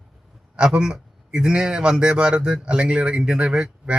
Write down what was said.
അപ്പം ഇതിന് വന്ദേ ഭാരത് അല്ലെങ്കിൽ ഇന്ത്യൻ റെയിൽവേ.